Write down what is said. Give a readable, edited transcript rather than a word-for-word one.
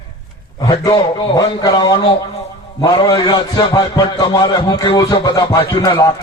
હડ્ડો બંધ કરાવવાનો મારો ઈરાદ છે ભાઈ, પણ તમારે શું કેવું છે બધા પાછું લાખ.